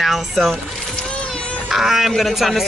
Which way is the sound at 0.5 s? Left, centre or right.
Centre.